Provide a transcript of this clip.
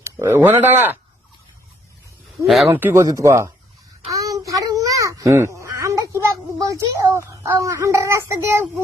ওখানে দাঁড়া। হ্যাঁ, এখন কি করছিস তুই? ফারুক না, আমরা কিভাবে বলছি, আমরা রাস্তা দিয়ে।